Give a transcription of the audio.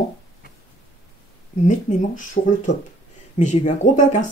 Mettre mes manches sur le top. Mais j'ai eu un gros bug, hein.